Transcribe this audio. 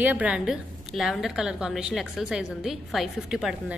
Brand lavender colour combination XL size ఉంది, 550 పడుతుంది.